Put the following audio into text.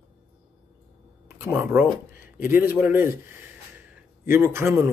Come on, bro. It is what it is. You're a criminal.